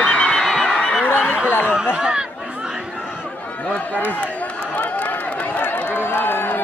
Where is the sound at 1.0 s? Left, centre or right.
Left.